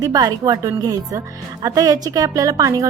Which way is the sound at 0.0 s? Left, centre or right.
Right.